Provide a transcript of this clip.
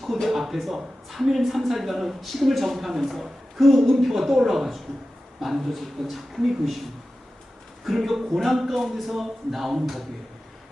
코드 앞에서 3일, 3, 4일간은 식음을 전폐하면서 그 음표가 떠올라가지고 만들어졌던 작품이 그것입니다. 그러니까 고난 가운데서 나온 법이에요.